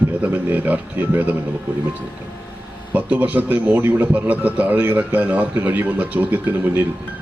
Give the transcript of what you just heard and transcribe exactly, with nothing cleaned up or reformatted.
ഭേദമന്യേ, രാഷ്ട്രീയ ഭേദമന്യേ നമുക്ക് ഒരുമിച്ച് നിൽക്കണം. പത്തു വർഷത്തെ മോഡിയുടെ ഭരണത്തെ താഴെയിറക്കാൻ ആർക്ക് കഴിയുമെന്ന ചോദ്യത്തിന് മുന്നിൽ.